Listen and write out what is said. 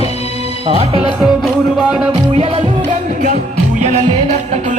ఆటలతో ఊరువాడ ఊయలలు గంగ ఊయలలే నర్తకుల.